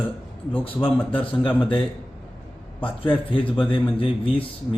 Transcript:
लोकसभा मतदारसंघामध्ये पाचव्या फेजमध्ये म्हणजे 20 मे.